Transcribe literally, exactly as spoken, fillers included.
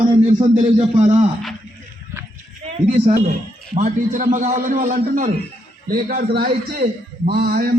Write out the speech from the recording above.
మనం నిరసన తెలియజెప్పాలా? ఇది సార్, మా టీచర్ అమ్మ కావాలని వాళ్ళు అంటున్నారు. ప్లే కార్డ్స్ రాయిచ్చి మా ఆయమ్మ.